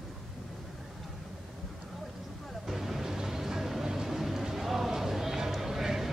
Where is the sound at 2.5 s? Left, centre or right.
Centre.